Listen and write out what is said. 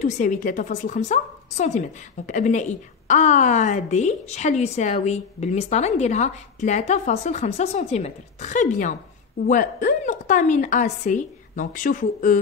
تساوي 3.5 سنتيمتر. Donc أبنائي AD شحال يساوي؟ بالمسطره نديرها 3.5 سنتيمتر. Très bien. و E نقطة من AC، donc شوفوا E.